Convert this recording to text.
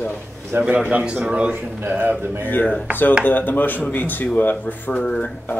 Is that Get our ducks in a row. Motion to have the mayor? Yeah. So the motion would be to refer.